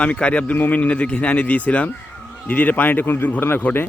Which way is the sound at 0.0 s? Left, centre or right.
Centre.